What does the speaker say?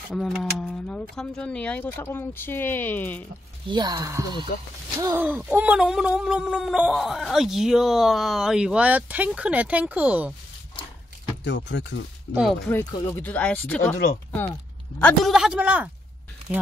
어머나, 너무 감 좋네요. 이거 사과뭉치. 이야. 어머나, 어머나, 어머나, 어머나, 어머나. 이야, 이거야 탱크네, 탱크. 내가 브레이크 눌러. 브레이크. 여기도 아예 스티커. 아, 눌러. 어. 아, 누르다 하지 말라.